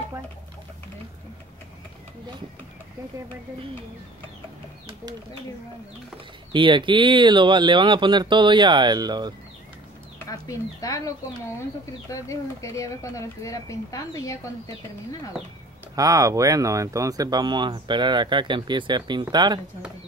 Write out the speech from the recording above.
¿Cuál? De este. Que es verde limón. Y aquí le van a poner todo ya. A pintarlo como un suscriptor dijo que quería ver cuando lo estuviera pintando y ya cuando esté terminado. Ah, bueno, entonces vamos a esperar acá que empiece a pintar.